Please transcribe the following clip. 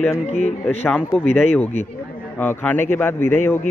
की शाम को विदाई होगी, खाने के बाद विदाई होगी।